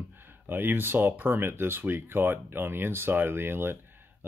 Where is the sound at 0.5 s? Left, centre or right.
Right.